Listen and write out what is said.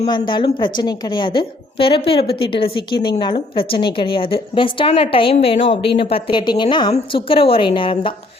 இருந்தாலும் பிரச்சனை கிடையாது. பிறப்பு இறப்பு தீட்டில் சிக்கியிருந்தீங்கனாலும் பிரச்சனை கிடையாது. பெஸ்ட்டான டைம் வேணும் அப்படின்னு பார்த்து கேட்டிங்கன்னா சுக்கிர ஓரை நேரம் தான்.